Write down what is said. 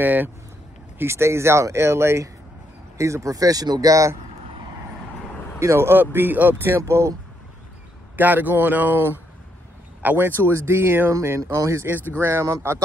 Man. He stays out in LA. He's a professional guy. You know, upbeat, up-tempo. Got it going on. I went to his DM and on his Instagram. I